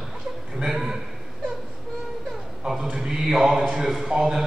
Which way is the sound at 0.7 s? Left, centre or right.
Centre.